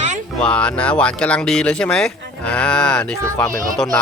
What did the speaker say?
หวานนะ หวานกำลังดีเลยใช่ไหม นี่คือความเห็นของต้นน้ำ